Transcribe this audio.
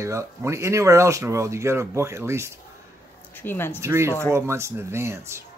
Anywhere else in the world, you got to book at least 3 months 3 to 4 months in advance.